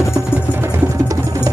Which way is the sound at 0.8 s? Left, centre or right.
Right.